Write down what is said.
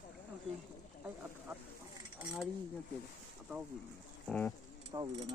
ꯅꯠꯇꯦ, ꯑꯩ ꯉꯥꯔꯤ ꯅꯠꯇꯦꯗ, ꯑꯇꯥꯎꯕꯤꯅꯤ꯫ ꯑꯇꯥꯎꯕꯤꯗ꯫